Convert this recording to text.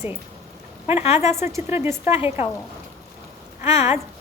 पण आज असं चित्र दिसतं आहे का हो? आज.